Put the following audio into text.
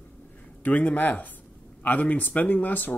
Doing the math either means spending less or